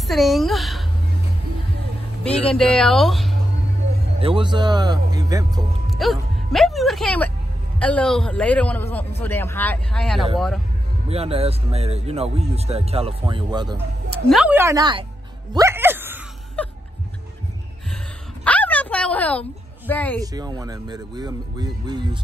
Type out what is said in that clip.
Sitting Vegandale. It was eventful. It was, maybe we would have came a little later when it was so damn hot. I ain't had no water. We underestimated. You know, we used that California weather. No, we are not. What? I'm not playing with him, babe. She don't want to admit it. We used